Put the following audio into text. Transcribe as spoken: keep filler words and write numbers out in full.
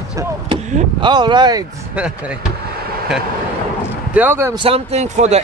All right. Tell them something for the